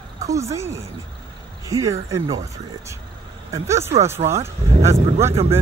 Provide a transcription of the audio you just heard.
Cuisine here in Northridge. And this restaurant has been recommended.